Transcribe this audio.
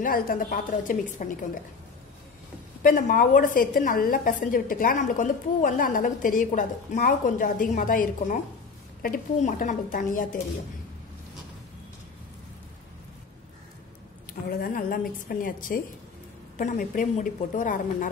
அதுக்கு தகுந்த பாத்திரம் வச்சு மிக்ஸ் பண்ணிக்கோங்க. இப்போ இந்த மாவோடு சேர்த்து நல்லா பிசைஞ்சு விட்டுக்கலாம். நம்மளுக்கு வந்து பூ வந்து அந்த அளவுக்கு தெரியக்கூடாது, மாவு கொஞ்சம் அதிகமாக தான் இருக்கணும். இல்லாட்டி பூ மட்டும் நம்மளுக்கு தனியாக தெரியும். அவ்வளோதான், நல்லா மிக்ஸ் பண்ணியாச்சு. இப்போ நம்ம இப்படியே மூடி போட்டு ஒரு அரை மணி நேரம்.